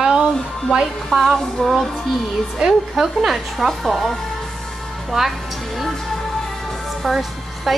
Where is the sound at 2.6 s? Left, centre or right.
Centre.